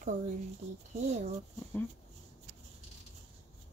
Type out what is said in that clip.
Detail.